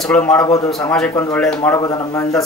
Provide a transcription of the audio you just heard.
ಮಾಡ್ಬೋದು, ಸಮಾಜಕ್ಕೊಂದು ಒಳ್ಳೇದು ಮಾಡ್ಬೋದು, ನಮ್ಮಿಂದ.